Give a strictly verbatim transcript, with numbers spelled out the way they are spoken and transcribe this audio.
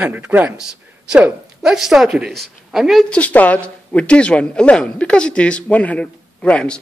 hundred grams. So let's start with this. I'm going to start with this one alone because it is one hundred grams.